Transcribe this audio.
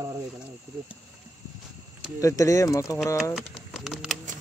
ತಡಿ ಮಕ್ಕ ಹೊರ.